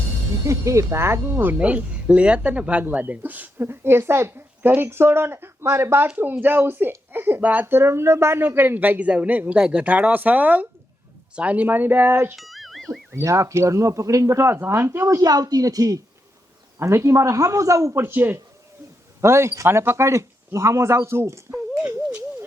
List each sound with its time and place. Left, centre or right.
0.4 s a woman's voice: right
3.7 s a woman's voice: right
12.4 s music: centre
13.1 s speech: right
15.2 s a woman's voice: right
16.7 s speech: right
18.0 s a woman's voice: right
19.2 s speech: right
21.8 s a sound: right